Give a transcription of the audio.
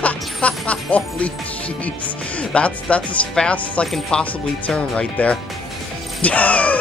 Holy jeez. That's as fast as I can possibly turn right there.